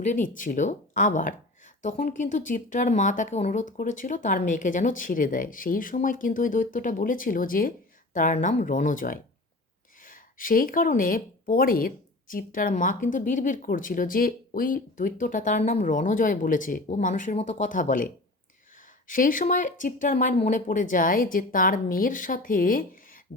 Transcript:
তুলে নিচ্ছিল আবার, তখন কিন্তু চিত্রার মা তাকে অনুরোধ করেছিল তার মেয়েকে যেন ছেড়ে দেয়। সেই সময় কিন্তু ওই দৈত্যটা বলেছিল যে তার নাম রণজয়। সেই কারণে পরে চিত্রার মা কিন্তু বিড়বিড় করছিল যে ওই দৈত্যটা তার নাম রণজয় বলেছে, ও মানুষের মতো কথা বলে। সেই সময় চিত্রার মায়ের মনে পড়ে যায় যে তার মেয়ের সাথে।